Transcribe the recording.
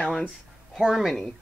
Balance, harmony.